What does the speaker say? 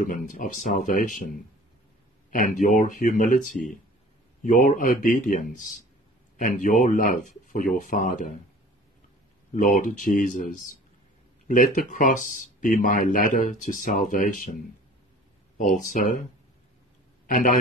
Of salvation, and your humility, your obedience, and your love for your Father. Lord Jesus, let the cross be my ladder to salvation also, and I